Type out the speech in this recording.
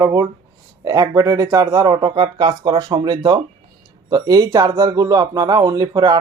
Volt এক battery charger, auto cut কাজ করা সমৃদ্ধ। তো এই চার্জারগুলো আপনারা অনলি ফর।